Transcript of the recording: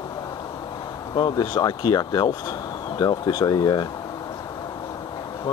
Well, this is IKEA Delft. Delft is a